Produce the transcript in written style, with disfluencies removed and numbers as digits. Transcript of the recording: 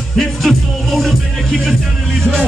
It's the soul motivator, keep it steadily.